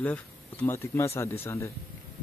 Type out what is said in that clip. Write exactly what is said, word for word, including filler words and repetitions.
Lève, automatiquement ça descendait.